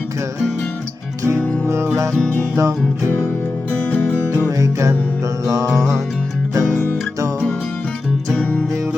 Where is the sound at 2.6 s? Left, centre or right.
Right.